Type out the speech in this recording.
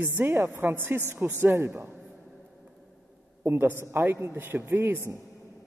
Sehr Franziskus selber um das eigentliche Wesen.